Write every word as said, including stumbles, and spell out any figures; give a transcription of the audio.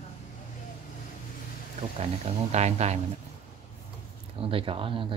Cốt cành cỡ ngón tay ngón tay mình, ngón tay trỏ, ngón tay.